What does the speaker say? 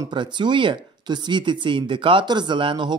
Працює, то світиться індикатор зеленого.